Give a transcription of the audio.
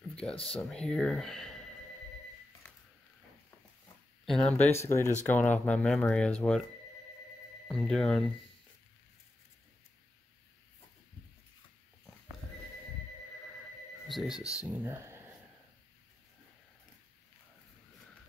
We've got some here. And I'm basically just going off my memory as what I'm doing. Jose Cecina.